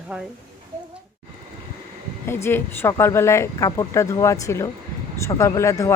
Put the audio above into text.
হয়। এই যে সকালবেলায় কাপড়টা ধোয়া ছিল, সকালবেলায় ধোয়া।